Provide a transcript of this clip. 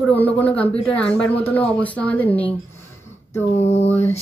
করে অন্য কোনো কম্পিউটার আনবার মতনও অবস্থা আমাদের নেই। তো।